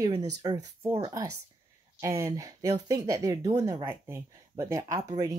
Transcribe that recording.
Here in this earth for us. And they'll think that they're doing the right thing, but they're operating.